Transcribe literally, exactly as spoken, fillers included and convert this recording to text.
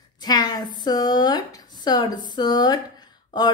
છાસઠ, સડસઠ.